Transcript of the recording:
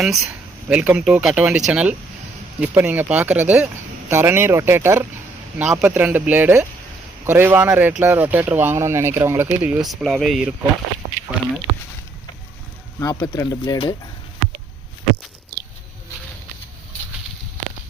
Friends, welcome to Kattavandi channel. இப்போ நீங்கள் பார்க்குறது தரணி ரொட்டேட்டர் 42 பிளேடு. குறைவான ரேட்டில் ரொட்டேட்டர் வாங்கணும்னு நினைக்கிறவங்களுக்கு இது யூஸ்ஃபுல்லாகவே இருக்கும். பாருங்கள், 42 பிளேடு.